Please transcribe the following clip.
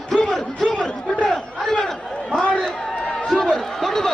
Super super விட்டு அருமையான மாடு சூப்பர். தொட்டு.